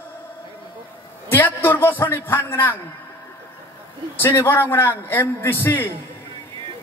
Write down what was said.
73 bosorni phan gwnang chini borom gwnang MDC.